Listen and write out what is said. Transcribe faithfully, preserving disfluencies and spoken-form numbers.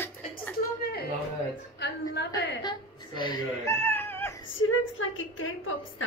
I just love it. Love it. I love it. So good. She looks like a K-pop star.